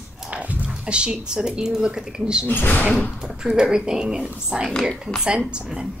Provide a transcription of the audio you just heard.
A sheet so that you look at the conditions and approve everything and sign your consent, and then.